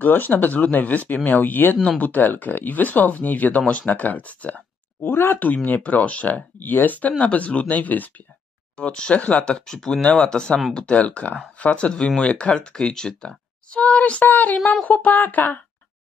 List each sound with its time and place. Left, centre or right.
0.0 s speech: left
5.0 s speech: left
8.7 s speech: centre